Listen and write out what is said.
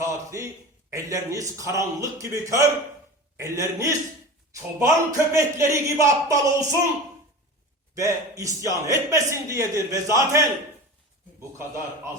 Saatli, elleriniz karanlık gibi kör, elleriniz çoban köpekleri gibi aptal olsun ve isyan etmesin diyedir. Ve zaten bu kadar az.